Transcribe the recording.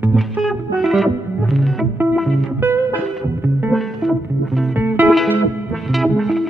(no speech)